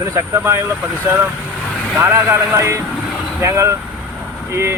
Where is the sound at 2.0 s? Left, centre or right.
Right.